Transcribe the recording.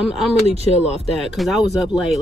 I'm really chill off that because I was up late.